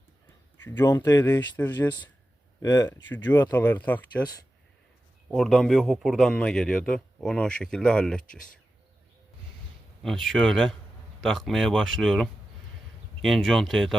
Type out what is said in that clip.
Şu contayı değiştireceğiz ve şu cıvataları takacağız. Oradan bir hopurdanma geliyordu. Onu o şekilde halledeceğiz. Evet, şöyle takmaya başlıyorum. Yeni contayı.